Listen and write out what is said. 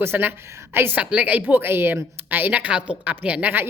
ซะนะไอสัตว์เล็กไอพวกไอ้นักข่าวตกอับเนี่ยนะคะ